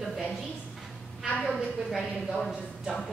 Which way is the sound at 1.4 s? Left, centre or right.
Centre.